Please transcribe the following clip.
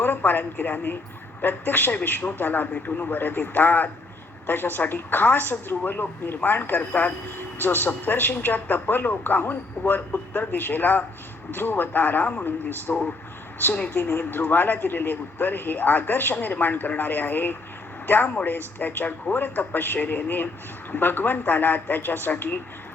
पालन केल्याने प्रत्यक्ष विष्णू त्याला भेटून वर देतात. त्याच्यासाठी खास ध्रुवलोक निर्माण करतात, जो सप्तर्षींच्या तपलोकाहून वर उत्तर दिशेला ध्रुव तारा म्हणून दिसतो. सुनीतीने ध्रुवाला दिलेले उत्तर हे आदर्श निर्माण करणारे आहे. त्यामुळेच त्याच्या घोर तपश्चर्येने भगवंताला त्याच्यासाठी.